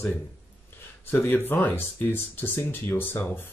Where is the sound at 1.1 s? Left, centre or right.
Left.